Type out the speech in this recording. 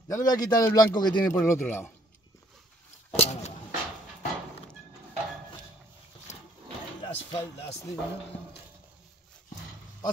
Ya le voy a quitar el blanco que tiene por el otro lado. Las faldas de...